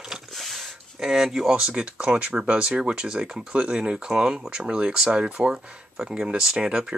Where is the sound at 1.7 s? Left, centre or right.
Right.